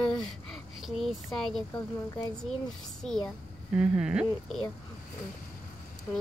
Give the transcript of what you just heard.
Шли из садика в магазин все. Угу.